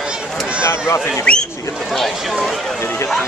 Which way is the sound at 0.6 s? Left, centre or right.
Left.